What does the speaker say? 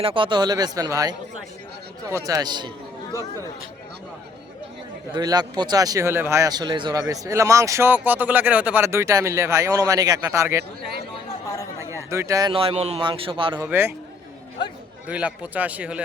না কত হলে বেচবেন ভাই? 85। 2,85,000 হলে ভাই আসলে জোড়া বেচবে। এলা মাংস কতগুলা করে হতে পারে দুইটা মিললে ভাই? অনুমানিক একটা টার্গেট। দুইটায় 9 মণ মাংস পার হবে। 2,85,000 হলে।